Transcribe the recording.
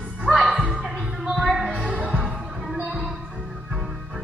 Christ, get me some more. It'll just take a minute.